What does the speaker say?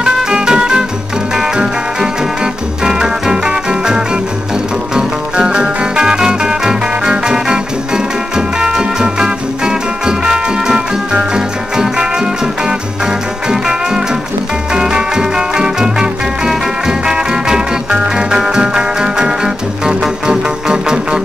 (no speech)